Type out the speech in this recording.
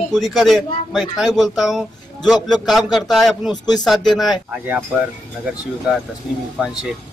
पूरी करे। मैं इतना ही बोलता हूँ, जो अपने काम करता है अपन उसको ही साथ देना है। आज यहाँ पर नगर सेविका तस्नीम इरफान शेख।